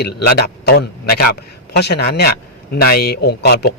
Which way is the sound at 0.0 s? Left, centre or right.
Left.